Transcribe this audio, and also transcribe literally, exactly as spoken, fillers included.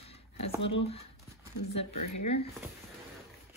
Has a little zipper here.